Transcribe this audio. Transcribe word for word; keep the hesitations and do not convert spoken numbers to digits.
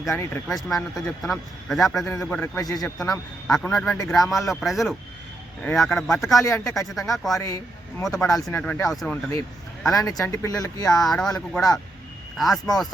కానీ ఇటు రిక్వెస్ట్ మేనర్తో చెప్తున్నాం, ప్రజాప్రతినిధులు కూడా రిక్వెస్ట్ చేసి చెప్తున్నాం. అక్కడ ఉన్నటువంటి గ్రామాల్లో ప్రజలు ఏ, అక్కడ బతకాలి అంటే ఖచ్చితంగా క్వారీ మూతపడాల్సినటువంటి అవసరం ఉంటుంది. అలానే చంటి పిల్లలకి, ఆ ఆడవాళ్ళకు కూడా ఆస్మా వస్తుంది.